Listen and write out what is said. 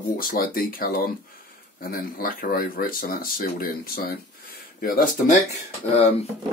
Waterslide decal on, and then lacquer over it, so that's sealed in. So yeah, that's the neck.